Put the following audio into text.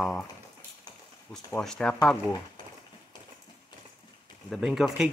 Ó. Os postes até apagou. Ainda bem que eu fiquei.